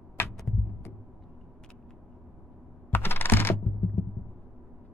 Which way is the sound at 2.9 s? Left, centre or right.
Left.